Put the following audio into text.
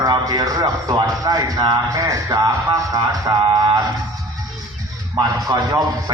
เรามีเรื่องสวนไร่นาแม่จ๋ามหาศาล มันก็ย่อมเป